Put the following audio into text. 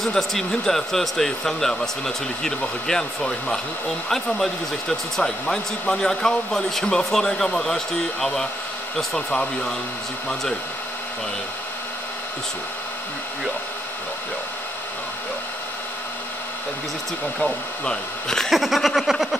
Wir sind das Team hinter Thursday Thunder, was wir natürlich jede Woche gern für euch machen, um einfach mal die Gesichter zu zeigen. Meins sieht man ja kaum, weil ich immer vor der Kamera stehe, aber das von Fabian sieht man selten, weil ist so. Ja. Dein Gesicht sieht man kaum. Nein.